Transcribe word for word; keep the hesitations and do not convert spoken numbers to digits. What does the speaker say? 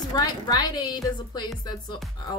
Rite, Rite Aid is a place that's a, a